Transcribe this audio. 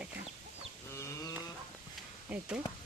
দেখেন, এই তো।